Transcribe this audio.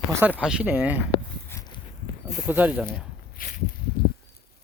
고사리 밭이네. 또 고사리잖아요.